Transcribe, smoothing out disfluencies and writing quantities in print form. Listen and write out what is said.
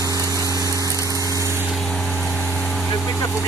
Se escucha.